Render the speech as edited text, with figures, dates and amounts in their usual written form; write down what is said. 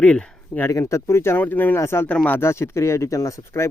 या ठिकाणी. तत्पूर्वी चॅनलवरती नवीन असाल तर माझा शेतकरी या यूट्यूब चॅनलला सबस्क्राईब.